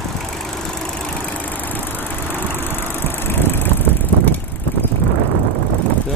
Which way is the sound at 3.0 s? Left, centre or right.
Left.